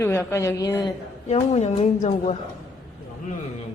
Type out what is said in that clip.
그리고 약간 여기는 영문 영냉장고야.